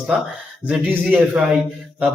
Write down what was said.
যে ডিজিএফআই,